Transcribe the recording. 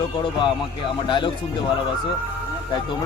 করো বা আমাকে আমার ডায়লগ শুনতে ভালোবাসো, তাই তোমরা।